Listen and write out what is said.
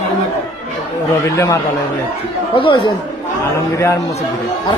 রবিল্লে মারবা লাগে। কত হয়েছে? আলমগীর আর মসুদ্দিন। আর।